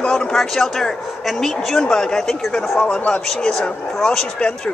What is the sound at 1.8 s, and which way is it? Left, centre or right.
Speech, centre.